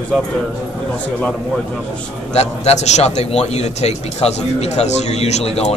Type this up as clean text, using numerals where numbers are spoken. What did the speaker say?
Up there, you're gonna see a lot of more jumpers. That's a shot they want you to take because you're usually going.